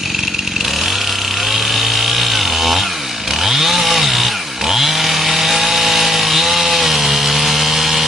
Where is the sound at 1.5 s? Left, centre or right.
Centre.